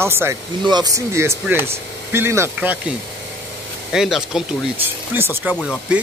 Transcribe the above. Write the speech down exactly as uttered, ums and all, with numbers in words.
Outside, you know, I've seen the experience, peeling and cracking. End has come to it. Please subscribe on your page.